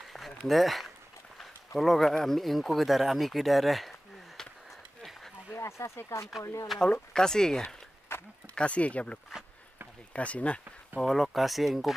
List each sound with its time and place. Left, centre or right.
0.5 s speech: centre
5.6 s speech: left
6.9 s speech: centre
8.1 s a sound: left
8.5 s speech: centre
11.0 s speech: centre